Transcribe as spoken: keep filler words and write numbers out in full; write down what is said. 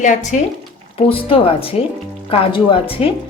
আছে, পোস্ত আছে, কাজু আছে।